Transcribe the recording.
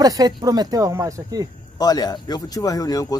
Prefeito prometeu arrumar isso aqui? Olha, eu tive uma reunião com o